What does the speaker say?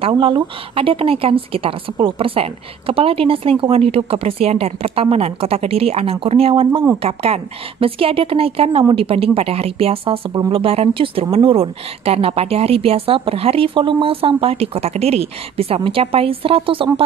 Tahun lalu ada kenaikan sekitar 10%. Kepala Dinas Lingkungan Hidup, Kebersihan dan Pertamanan Kota Kediri Anang Kurniawan mengungkapkan, meski ada kenaikan namun dibanding pada hari biasa sebelum Lebaran justru menurun, karena pada hari biasa per hari volume sampah di Kota Kediri bisa mencapai 140